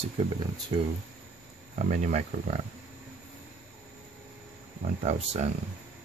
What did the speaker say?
Equivalent to how many microgram? 1000.